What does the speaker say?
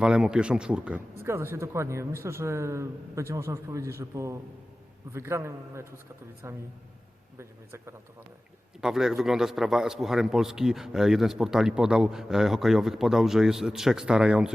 Rywalem o pierwszą czwórkę. Zgadza się, dokładnie. Myślę, że będzie można już powiedzieć, że po wygranym meczu z Katowicami będziemy mieć zagwarantowane. Pawle, jak wygląda sprawa z Pucharem Polski? Jeden z portali podał, hokejowych podał, że jest trzech starających.